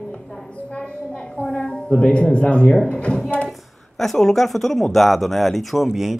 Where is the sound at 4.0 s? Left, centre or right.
Centre.